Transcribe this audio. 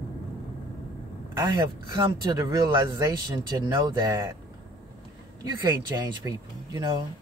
I have come to the realization to know that you can't change people, you know.